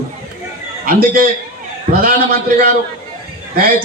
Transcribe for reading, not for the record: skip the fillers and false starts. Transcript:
అందుకే ప్రధానమంత్రి గారు దయచేసి.